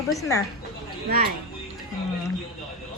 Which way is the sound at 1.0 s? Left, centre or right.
Right.